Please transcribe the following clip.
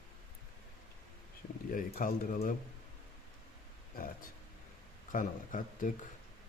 Şimdi yayı kaldıralım. Evet. Kanala kattık.